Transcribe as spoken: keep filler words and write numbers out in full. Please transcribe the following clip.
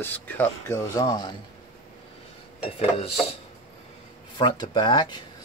This cup goes on, if it is front to back.